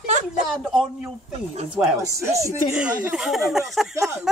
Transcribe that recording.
You land on your feet as well. You didn't even fall. Nowhere else to go.